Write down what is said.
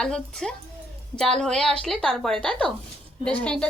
হচ্ছে, জাল হয়ে আসলে তারপরে, তাই তো? বেশ খানিকটা।